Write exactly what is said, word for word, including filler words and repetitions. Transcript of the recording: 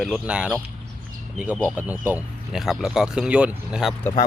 เป็นรถนาเนาะ อันนี้ก็บอกกันตรงๆนะครับ แล้วก็เครื่องยนต์นะครับสภาพ